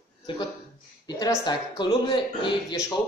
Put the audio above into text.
Tylko i teraz tak, kolumny i wierzchołki.